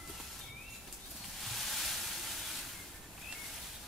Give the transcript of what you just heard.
(no speech)